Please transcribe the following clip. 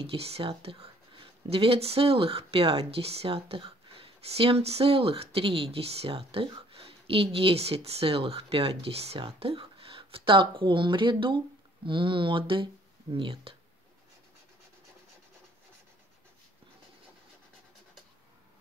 2,5, 7,3 и 10,5 в таком ряду моды нет.